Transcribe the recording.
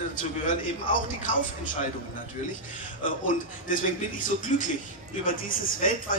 Dazu gehören eben auch die Kaufentscheidungen natürlich. Und deswegen bin ich so glücklich über dieses weltweit.